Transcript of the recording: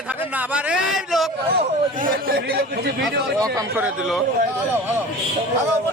থাকেন না আবার এই লোক অকাম করে দিল।